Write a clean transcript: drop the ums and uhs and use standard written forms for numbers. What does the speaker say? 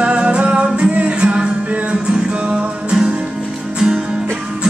That I may have been because.